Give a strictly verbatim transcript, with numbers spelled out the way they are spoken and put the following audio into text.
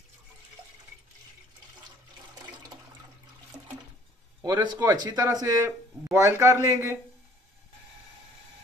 और इसको अच्छी तरह से बॉयल कर लेंगे।